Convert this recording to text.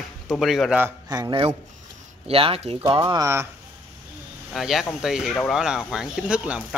Tumari GR hàng neo, giá chỉ có giá công ty thì đâu đó là khoảng chính thức là.